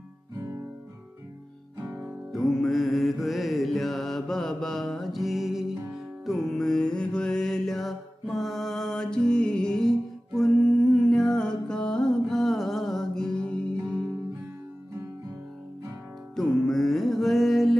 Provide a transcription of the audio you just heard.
तुम होल्या बाबा जी, तुम होल्या माँ जी, पुण्य का भागी। तुम होल्या।